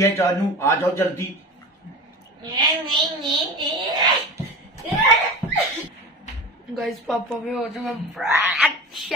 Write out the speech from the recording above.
है जानू, आ जाओ जल्दी। गाइस पापा भी हो चुके।